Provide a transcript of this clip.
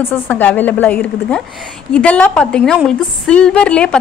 அங்கே அவைலபிளாக இருக்குதுங்க. இதெல்லாம் பார்த்தீங்கன்னா உங்களுக்கு சில்வர்லேயே.